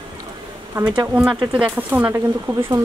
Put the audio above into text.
আমি এটা ওড়নাটা একটু দেখাচ্ছি, ওড়নাটা কিন্তু খুবই সুন্দর।